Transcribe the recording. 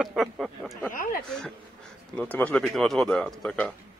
No lepiej. No ty masz lepiej, ty masz wodę, a to taka.